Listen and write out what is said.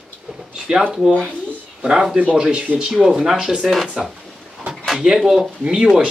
Światło prawdy Bożej świeciło w nasze serca. I Jego miłość.